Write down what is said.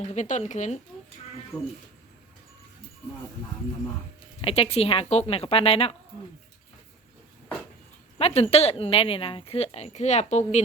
เป็นต้นขึ้น ต้น มาสนามนะมา ไอ้จักสีหากกน่ะก็ปานได้เนาะ มาตื้นๆได้นี่นะคือปลูกดิน